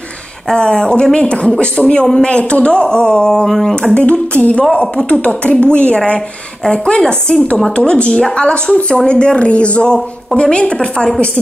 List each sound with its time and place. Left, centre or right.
0.5 s speech: centre
3.4 s a sound: centre
3.9 s a sound: left
5.5 s speech: left
6.6 s speech: centre
7.2 s speech: left